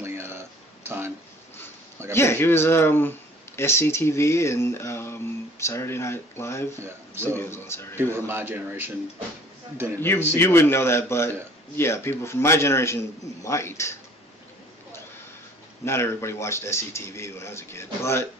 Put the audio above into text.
Time. Like Yeah, he was SCTV and Saturday Night Live. Yeah, so he was on Saturday Night people from my generation didn't. You wouldn't know that, but yeah, people from my generation might. Not everybody watched SCTV when I was a kid, but.